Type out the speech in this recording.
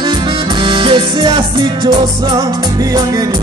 Que seas dichosa y que no.